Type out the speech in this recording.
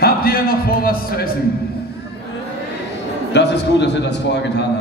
Habt ihr noch vor, was zu essen? Das ist gut, dass ihr das vorher getan habt.